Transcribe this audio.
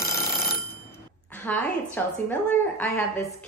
Hi, it's Chelsea Miller. I have this